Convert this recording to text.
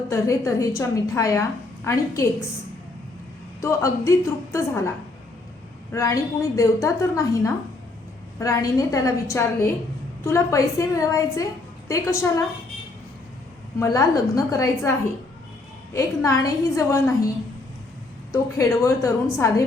तऱ्हेतऱ्हेच्या मिठाया आणि केक्स. तो अगदी तृप्त झाला. राणी कुणी देवता तर नाही ना? राणीने त्याला विचारले, तुला पैसे मिळवायचे ते कशाला? मला लग्न करायचं आहे. एक नाणेही जवळ नाही. तो खेडवळ तरुण साधे.